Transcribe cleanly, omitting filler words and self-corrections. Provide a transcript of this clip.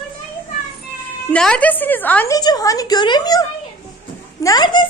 Neredesiniz anneciğim? Hani göremiyorum. Neredesin?